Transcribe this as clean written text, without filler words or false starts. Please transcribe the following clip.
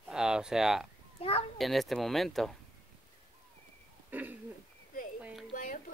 O sea, en este momento. Pues.